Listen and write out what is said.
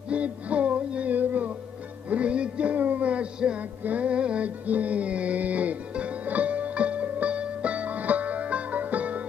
Πονηρό βρήκε ένα σακάκι.